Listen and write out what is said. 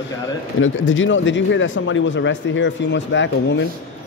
Got it. You know, did you hear that somebody was arrested here a few months back, a woman?